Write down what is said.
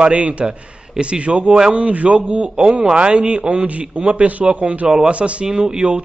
40. Esse jogo é um jogo online onde uma pessoa controla o assassino e outra